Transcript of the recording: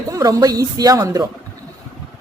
ரொம்ப ஈஸியாக வந்துடும்.